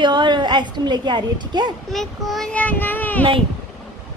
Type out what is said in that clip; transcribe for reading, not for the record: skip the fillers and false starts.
और आइसक्रीम लेके आ रही है, ठीक है? मेरे को जाना है। नहीं।